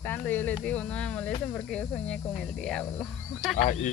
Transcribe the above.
Yo les digo, no me molesten porque yo soñé con el diablo. Ah, y